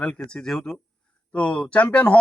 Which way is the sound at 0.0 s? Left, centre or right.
Left.